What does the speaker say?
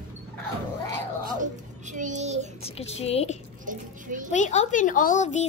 Tree. Trick or treat. We opened all of these.